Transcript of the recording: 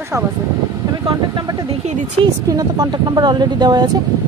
সব আছে। আমি কন্ট্যাক্ট নাম্বারটা দেখিয়ে দিচ্ছি, স্ক্রিনে তো contact number already দেওয়া আছে।